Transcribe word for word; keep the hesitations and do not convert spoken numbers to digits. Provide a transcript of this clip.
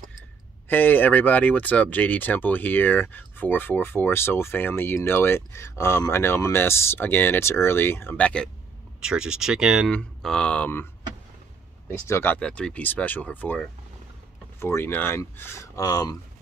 Hey everybody, what's up? J D Temple here, four four four Soul Family, you know it. Um, I know I'm a mess. Again, it's early. I'm back at Church's Chicken. Um, they still got that three-piece special for four forty-nine. Um,